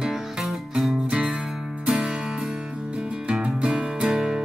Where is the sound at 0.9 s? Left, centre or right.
Centre.